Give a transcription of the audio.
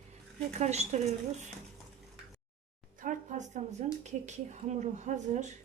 Ve karıştırıyoruz. Tart pastamızın keki hamuru hazır.